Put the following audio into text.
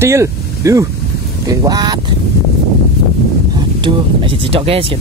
Deal. Kliwat. Aduh, kena siji tok guys.